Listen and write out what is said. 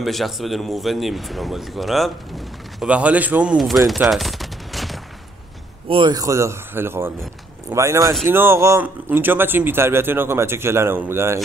به شخص بدون movement نمی‌تونم بازی کنم و حالش به اون movement هست. وای خدا، خیلی خوبم میاد. و اینم از اینو. آقا اینجا بچه این بی‌تربیت اینا کن، بچه clan مون بودن.